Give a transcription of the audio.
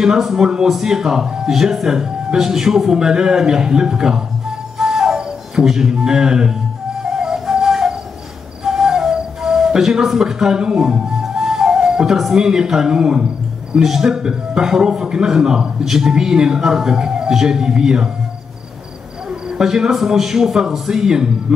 نرسموا الموسيقى جسد باش نشوفوا ملامح البكا في وجه الناي. اجي نرسمك قانون وترسميني قانون، نجذب بحروفك نغمة تجذبيني لأرضك جاذبية. اجي نرسموا الشوفة غصيا.